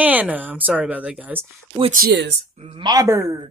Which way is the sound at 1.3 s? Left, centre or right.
Right.